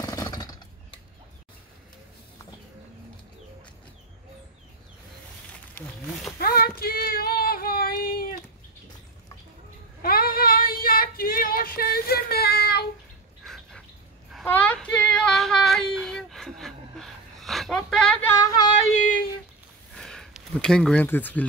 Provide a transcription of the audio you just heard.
Aqui, ó, rainha. A rainha aqui, ó, cheia de mel. Aqui, ó, rainha. Vou pegar a rainha. Quem aguenta esse filho?